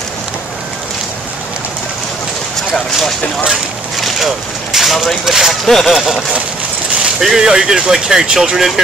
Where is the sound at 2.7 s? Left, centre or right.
Centre.